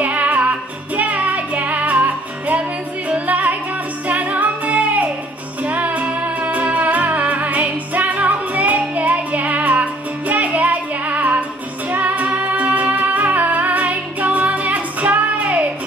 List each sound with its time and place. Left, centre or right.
0.0 s music: right